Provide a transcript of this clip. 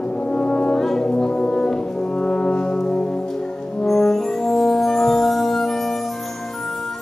(no speech)